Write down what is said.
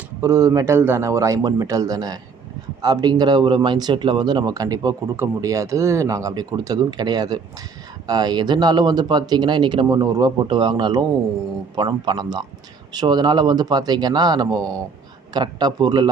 ஒரு மெட்டல் தானே, ஒரு ஐம்பொன் மெட்டல் தானே அப்படிங்கிற ஒரு மைண்ட் செட்டில் வந்து நம்ம கண்டிப்பாக கொடுக்க முடியாது. நாங்கள் அப்படி கொடுத்ததும் கிடையாது. எதுனாலும் வந்து பார்த்திங்கன்னா இன்றைக்கி நம்ம 100 ரூபா போட்டு வாங்கினாலும் பணம் பணம் தான். ஸோ அதனால் வந்து பார்த்திங்கன்னா நம்ம கரெக்டாக பொருள்.